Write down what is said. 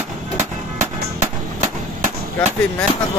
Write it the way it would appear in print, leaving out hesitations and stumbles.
काफ़ी मेहनत।